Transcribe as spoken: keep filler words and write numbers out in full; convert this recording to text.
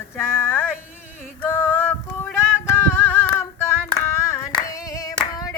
જાય ગોકુળ ગામ કાનાને.